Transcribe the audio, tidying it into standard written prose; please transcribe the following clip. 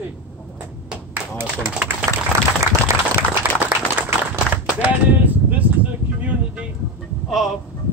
Awesome. That is, this is a community of